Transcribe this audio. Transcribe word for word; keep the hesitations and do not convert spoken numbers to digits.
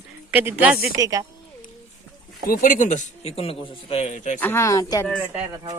कधी त्रास देते का? तू पलीकडून बस, इकडून नको बस, टाय- टाय- हा, त्या.